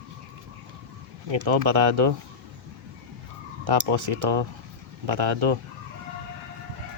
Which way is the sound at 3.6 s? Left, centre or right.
Right.